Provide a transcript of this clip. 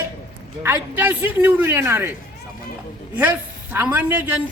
ऐतिहासिक निवडून येणार आहे. हे सामान्य.